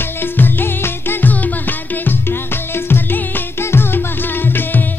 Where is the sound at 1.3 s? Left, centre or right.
Left.